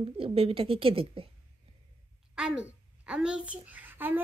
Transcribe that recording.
বেবিটাকে কে দেখবে? আমি।